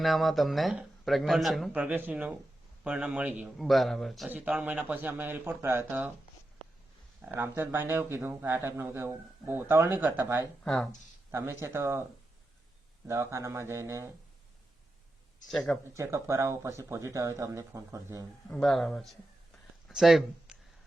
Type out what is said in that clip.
મહિનામાં તમને પ્રેગ્નન્સીનું પ્રેગ્નન્સીનું પરિણામ મળી ગયું. બરાબર છે. પછી 3 મહિના પછી અમે રિપોર્ટ કરાવ્યો તો રામચંદભાઈને એવું કીધું કે આ ટાઈપનું કે બહુ ઉતાવળ નહીં કરતા ભાઈ, તમે છે તો દવાખાનામાં જઈને ચેકઅપ ચેકઅપ કરાવો, પછી પોઝિટિવ આવે તો અમને ફોન કરજો એમ. બરાબર છે સાહેબ.